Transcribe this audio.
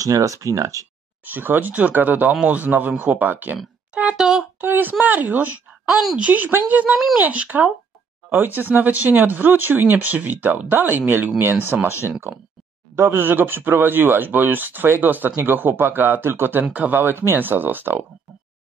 Rozpinać. Przychodzi córka do domu z nowym chłopakiem. Tato, to jest Mariusz. On dziś będzie z nami mieszkał. Ojciec nawet się nie odwrócił i nie przywitał. Dalej mielił mięso maszynką. Dobrze, że go przyprowadziłaś, bo już z twojego ostatniego chłopaka tylko ten kawałek mięsa został.